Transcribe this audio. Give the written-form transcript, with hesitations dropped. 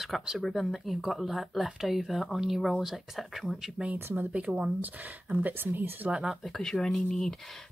Scraps of ribbon that you've got left over on your rolls, etc., once you've made some of the bigger ones and bits and pieces like that, because you only need